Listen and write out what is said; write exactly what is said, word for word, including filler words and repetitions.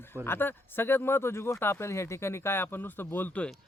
आता सगळ्यात महत्त्वाची गोष्ट आपल्याला ह्या ठिकाणी काय, आपण नुसतं बोलतोय.